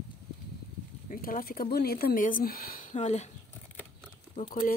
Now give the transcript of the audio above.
Porque ela fica bonita mesmo. Olha, vou colher.